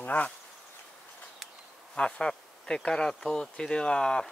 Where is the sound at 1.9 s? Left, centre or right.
Centre.